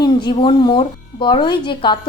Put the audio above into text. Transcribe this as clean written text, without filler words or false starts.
জীবন মোর বড়ই যে কাতর।